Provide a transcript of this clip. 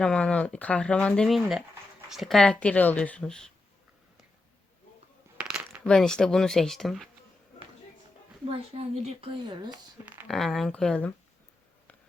Kahraman demeyeyim de işte karakteri alıyorsunuz. Ben işte bunu seçtim. Başlangıcı koyuyoruz. Aynen koyalım.